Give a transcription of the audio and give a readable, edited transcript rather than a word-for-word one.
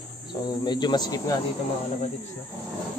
So medyo masikip nga dito mga kalapatids, no?